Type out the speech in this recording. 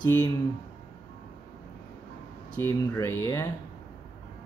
Chim rỉa.